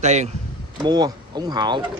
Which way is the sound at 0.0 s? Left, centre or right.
Centre.